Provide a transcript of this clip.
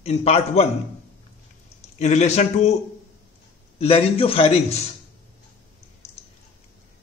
In part 1, in relation to laryngopharynx.